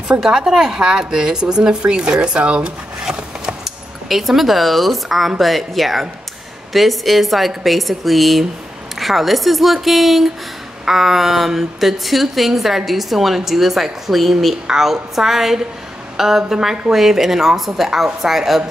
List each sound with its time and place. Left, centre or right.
0.5 s speech: centre; by 3.1 s right
3.1 s cutlery: centre
5.4 s a woman's voice: centre